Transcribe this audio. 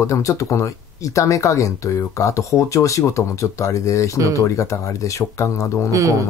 でもちょっとこの炒め加減というか、あと包丁仕事もちょっとあれで、火の通り方があれで食感がどうのこうの。